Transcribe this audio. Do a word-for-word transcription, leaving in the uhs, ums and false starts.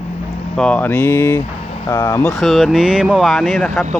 ก็อันนี้เอ่อเมื่อคืนนี้เมื่อวานนี้นะครับตรง